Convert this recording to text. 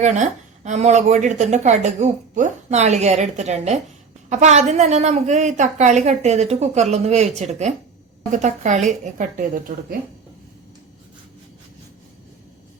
ആണ്. മുളക് പൊടി എടുത്തിട്ടുണ്ട്, കടുക്, ഉപ്പ്, നാളികേരം എടുത്തിട്ടുണ്ട്. അപ്പൊ ആദ്യം തന്നെ നമുക്ക് ഈ തക്കാളി കട്ട് ചെയ്തിട്ട് കുക്കറിലൊന്ന് വേവിച്ചെടുക്കുക. നമുക്ക് തക്കാളി കട്ട് ചെയ്തിട്ട് കൊടുക്കുക.